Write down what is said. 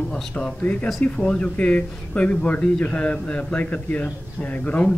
Stop. तो एक ऐसी फोर्स जो कि कोई भी बॉडी जो है अप्लाई करती है ग्राउंड।